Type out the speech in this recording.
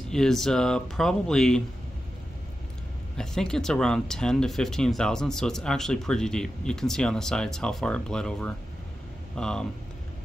Is probably, I think it's around 10 to 15 thousandths, so it's actually pretty deep. You can see on the sides how far it bled over.